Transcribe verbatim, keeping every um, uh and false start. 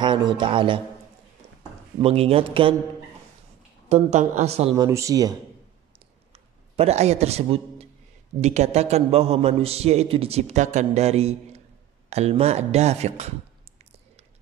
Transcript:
Subhanahu wa taala mengingatkan tentang asal manusia. Pada ayat tersebut dikatakan bahwa manusia itu diciptakan dari al-ma' dafiq.